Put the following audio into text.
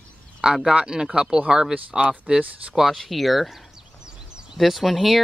I've gotten a couple harvests off this squash here. This one here.